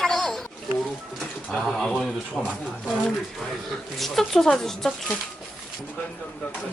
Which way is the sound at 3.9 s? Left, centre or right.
Centre.